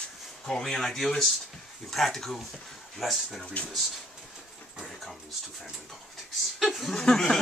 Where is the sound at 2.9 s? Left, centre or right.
Centre.